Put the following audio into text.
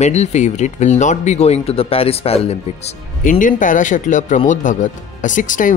Medal favorite will not be going to the Paris Paralympics. Indian para-shuttler Pramod Bhagat, a six-time